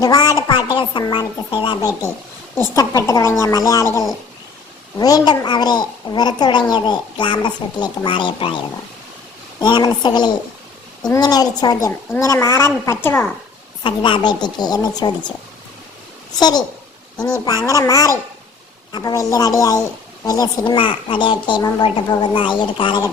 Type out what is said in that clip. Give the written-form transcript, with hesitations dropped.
ഒരുപാട് പാട്ടുകൾ സമ്മാനിച്ച സരിതാ ബേട്ടി ഇഷ്ടപ്പെട്ടു തുടങ്ങിയ മലയാളികൾ വീണ്ടും അവരെ വെറുത്തു തുടങ്ങിയത് ഗ്ലാമറസ് ലുക്കിലേക്ക് മാറിയപ്പോഴായിരുന്നു. ജനമനസ്സുകളിൽ ഇങ്ങനെ ഒരു ചോദ്യം, ഇങ്ങനെ മാറാൻ പറ്റുമോ സജിത ബേട്ടിക്ക് എന്ന് ചോദിച്ചു. ശരി, ഇനിയിപ്പോൾ അങ്ങനെ മാറി, അപ്പോൾ വലിയ നടിയായി, വലിയ സിനിമ നടിയൊക്കെ മുമ്പോട്ട് പോകുന്ന ഈ ഒരു കാലഘട്ടം.